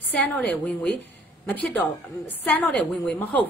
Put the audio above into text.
စမ်းတော့တဲ့ဝင်ငွေမဖြစ်တော့စမ်းတော့တဲ့ဝင်ငွေမဟုတ်။